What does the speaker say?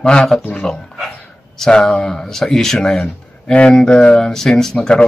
Makakatulong sa issue na yan. And since nagkaroon